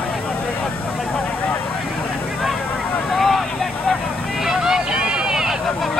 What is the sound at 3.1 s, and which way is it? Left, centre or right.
Vehicle, centre.